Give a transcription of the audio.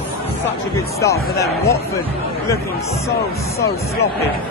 Such a good start for them. Watford looking so, so sloppy.